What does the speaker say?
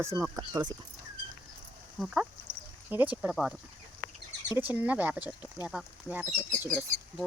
తులసి మొక్క, తులసి. ఇంకా ఇది చిక్కుడు పాదు. ఇది చిన్న వేప చెట్టు, వేప చెట్టు చిగురు.